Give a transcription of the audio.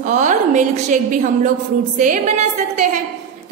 और milk shake भी हम लोग फ्रूट से बना सकते हैं।